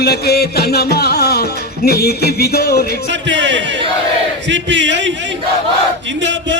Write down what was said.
కేతనమా నీకి Vigo. CPI జిందాబాద్.